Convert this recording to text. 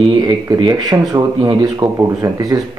एक रिएक्शंस होती हैं जिसको फोटोसिंथेसिस।